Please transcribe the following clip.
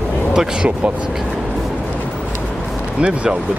Так що, пацики? Не взяв би.